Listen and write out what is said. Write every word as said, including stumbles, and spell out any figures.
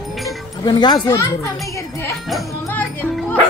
அப்போ எனக்கு யார் சோறு போடுறது?